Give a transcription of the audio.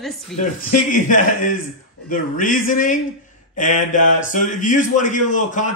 They're thinking that is the reasoning. And so if you just want to give a little context.